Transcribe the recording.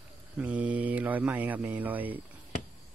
มีรอยไหม้ครับนี่รอย